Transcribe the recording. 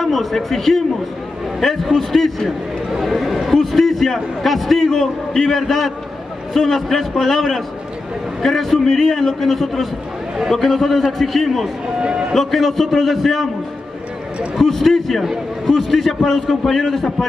Exigimos es justicia. Justicia, castigo y verdad son las tres palabras que resumirían lo que nosotros exigimos, lo que nosotros deseamos. Justicia, justicia para los compañeros desaparecidos.